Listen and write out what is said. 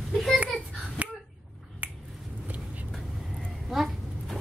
Because it's... What?